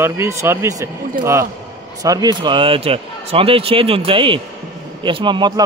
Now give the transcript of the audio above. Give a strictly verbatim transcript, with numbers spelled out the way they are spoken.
Service service service सधैँ change हुन्छ है। यसमा मतलब।